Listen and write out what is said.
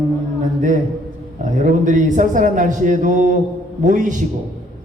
여러분들이 쌀쌀한 날씨에도 모이시고.